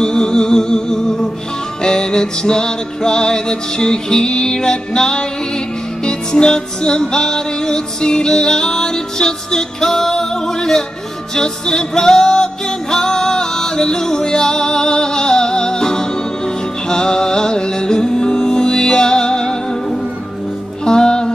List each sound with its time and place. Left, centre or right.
0.0 s music: centre